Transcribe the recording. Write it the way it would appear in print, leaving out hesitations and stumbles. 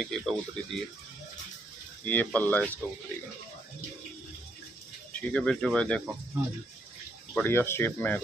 देखिए कबूतरी दी है, ये पल्ला है इस कबूतरी का। ठीक है बिरजू भाई, देखो। हाँ जी। बढ़िया शेप में है।